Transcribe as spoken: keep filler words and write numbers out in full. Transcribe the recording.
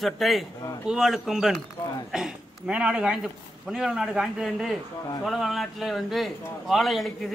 சொட்டை பூவாளு கொம்பன் மேநாடு காய்ந்து பொன்னிவள நாடு காய்ந்தது என்று சோழ நாட்டிலே வந்து வாழை அளிக்குது.